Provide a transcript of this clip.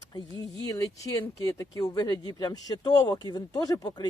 Її личинки такі у вигляді прям щитовок, і вони теж покриті.